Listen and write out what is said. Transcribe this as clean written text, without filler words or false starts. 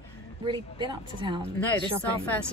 Really been up to town. No, this is our first.